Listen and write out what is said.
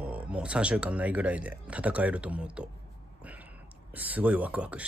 もう3週間ないぐらいで戦えると思うと、すごいワクワクし